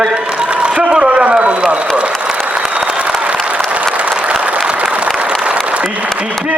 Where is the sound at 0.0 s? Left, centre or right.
Right.